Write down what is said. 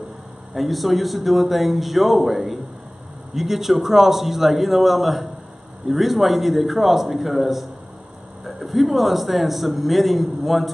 And you're so used to doing things your way, you get your cross, and you're like, you know what, the reason why you need that cross, because people don't understand submitting one